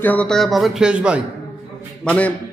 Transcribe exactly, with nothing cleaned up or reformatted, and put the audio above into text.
হাজার টাকায় পাবেন ফ্রেশ বাইক, মানে।